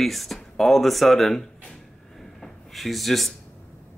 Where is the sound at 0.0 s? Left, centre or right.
Centre.